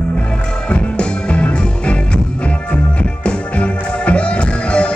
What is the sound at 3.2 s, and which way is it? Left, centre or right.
Music, left.